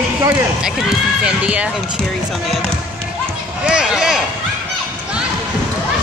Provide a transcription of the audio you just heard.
I could use some sandia. And cherries on the other. Yeah, yeah.